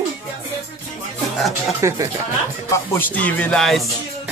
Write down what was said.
Flatbush TV nice.